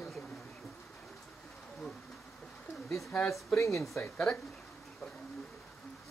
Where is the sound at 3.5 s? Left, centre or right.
Left.